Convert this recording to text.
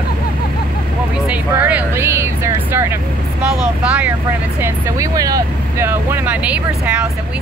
What we say, burning leaves or starting a small little fire in front of a tent. So we went up to one of my neighbor's house and we